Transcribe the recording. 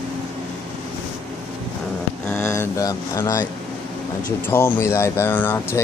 And she told me that I better not take.